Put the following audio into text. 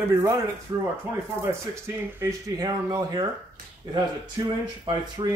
Going to be running it through our 24 by 16 HD Hammermill here. It has a 2-inch by 3